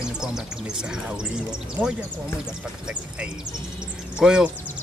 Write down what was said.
Ni kwamba tumesahauliwa moja kwa moja mpaka dakika hii. Kwa hiyo.